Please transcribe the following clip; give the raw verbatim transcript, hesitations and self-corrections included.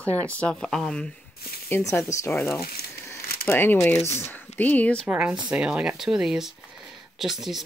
Clearance stuff um inside the store though. But anyways, these were on sale. I got two of these. Just these.